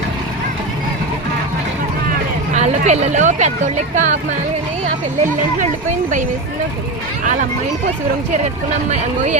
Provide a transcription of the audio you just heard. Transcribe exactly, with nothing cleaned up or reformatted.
వాళ్ళ పిల్లలు పెద్దోళ్ళు ఎక్కువ ఆపమాలి కానీ ఆ పిల్ల వెళ్ళంటే వెళ్ళిపోయింది, భయం వేసింది నాకు. వాళ్ళ అమ్మాయిని పసుపు రంగు చీర కట్టుకున్న అమ్మాయి అంగో.